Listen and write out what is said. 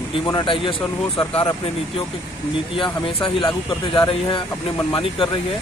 Demonetisation हो, सरकार अपने नीतियां हमेशा ही लागू करते जा रही है, अपने मनमानी कर रही है।